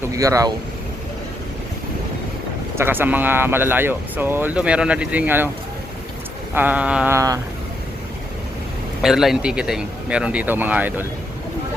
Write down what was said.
Tuguegarao, tsaka sa mga malalayo. So although meron na din airline ticketing, meron dito mga idol.